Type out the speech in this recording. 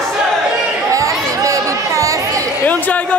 Pass it, baby, pass it. MJ, go.